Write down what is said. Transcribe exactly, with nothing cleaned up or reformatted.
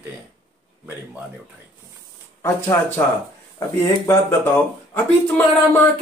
मेरी माँ ने उठाई थी। अच्छा अच्छा, अभी एक बात बताओ, अभी तुम्हारा माँ।